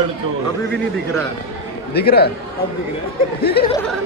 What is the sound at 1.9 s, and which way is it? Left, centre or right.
Speech, left.